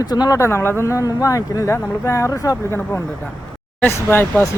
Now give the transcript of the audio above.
ചെന്നുള്ളട്ടെ, നമ്മളതൊന്നും ഒന്നും വാങ്ങിക്കുന്നില്ല. നമ്മൾ വേറൊരു ഷോപ്പിലേക്കാണ് പോകുന്നത് കേട്ടോ. ബൈപ്പാസിൽ.